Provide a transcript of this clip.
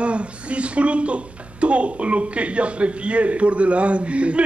Disfruto todo lo que ella prefiere. Por delante. Me